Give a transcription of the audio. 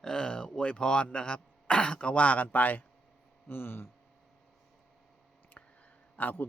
อวยพรนะครับ ก็ว่ากันไป คุณ